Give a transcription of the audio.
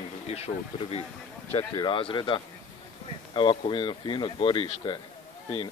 Išao u prvi četiri razreda. Evo ovako jedno fino dvorište, fin.